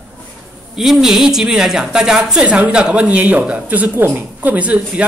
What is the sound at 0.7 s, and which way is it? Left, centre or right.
A woman's voice, centre.